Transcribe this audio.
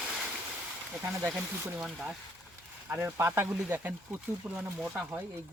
এখানে দেখেন কি পরিমাণ ঘাস, আর এর পাতাগুলি দেখেন প্রচুর পরিমাণে মোটা হয়। এই।